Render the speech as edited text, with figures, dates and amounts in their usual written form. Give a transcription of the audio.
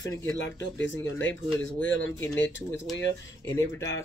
Finna get locked up that's in your neighborhood as well. I'm getting that too as well. And every dog.